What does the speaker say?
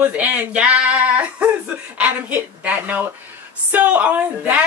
And yes, Adam hit that note. So on that